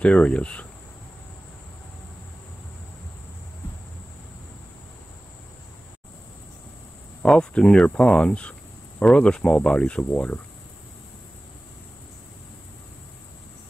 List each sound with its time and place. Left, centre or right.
0.0 s speech: centre
7.2 s speech: centre